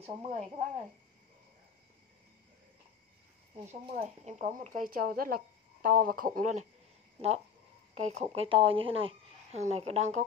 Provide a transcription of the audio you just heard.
Số 10 các bác ơi. Số 10 em có một cây trâu rất là to và khủng luôn này. Đó, cây khủng cây to như thế này. Hàng này đang có.